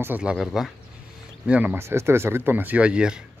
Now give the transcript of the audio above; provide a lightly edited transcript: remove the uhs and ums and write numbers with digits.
La verdad. Mira nomás, este becerrito nació ayer.